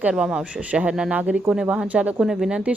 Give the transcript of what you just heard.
કરવામાં આવશે. શહેરના નાગરિકોને, વાહન ચાલકોને વિનંતી.